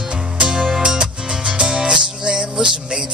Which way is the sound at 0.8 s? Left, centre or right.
Right.